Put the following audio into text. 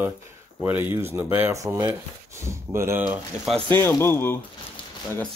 Where they're using the bathroom at. But if I see them boo-boo, like I said,